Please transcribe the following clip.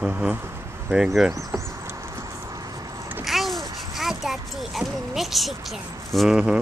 Very good. Hi, Daddy. I'm a Mexican.